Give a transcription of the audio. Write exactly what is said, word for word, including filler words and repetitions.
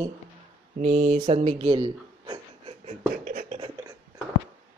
Ni San Miguel.